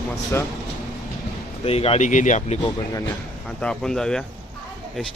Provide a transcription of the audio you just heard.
मस्त. आता ही गाडी गेली आपली कोकण कन्या. आता आपण जाऊया.